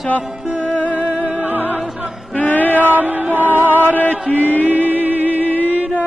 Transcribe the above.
A te e a mare.